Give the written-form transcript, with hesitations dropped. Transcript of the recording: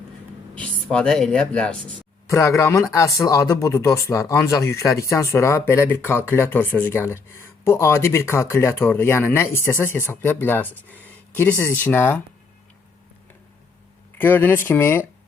İstifadə eləyə bilərsiniz. Proqramın əsl adı budur dostlar. Ancaq yüklədikdən sonra belə bir kalkulyator sözü gəlir. Bu adi bir kalkulyatordur. Yəni nə istəsəz hesablaya bilərsiniz. Girirsiniz içinə. Gördüyünüz kimi.